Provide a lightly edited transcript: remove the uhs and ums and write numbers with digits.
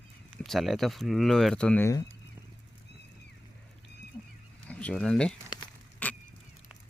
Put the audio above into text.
చలి అయితే ఫుల్ పెడుతుంది చూడండి.